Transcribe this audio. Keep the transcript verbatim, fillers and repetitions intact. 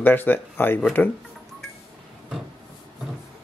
That's the I button.